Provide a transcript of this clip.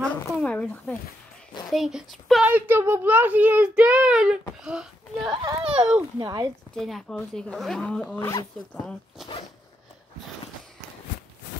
Saying Spider Robloxia is dead. No, no, I just did not post it because I'm always use the phone.